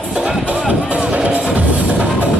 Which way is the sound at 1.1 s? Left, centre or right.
Right.